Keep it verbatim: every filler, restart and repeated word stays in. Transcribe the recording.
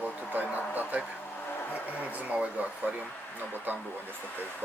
Tutaj naddatek z małego akwarium, no bo tam było niestety już.